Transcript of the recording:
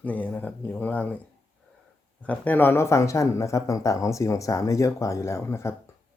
นี่นะครับอยู่ข้างล่างนี่ นะครับแน่นอนว่าฟังก์ชันนะครับต่างๆของ 463เนี่ยเยอะกว่าอยู่แล้วนะครับ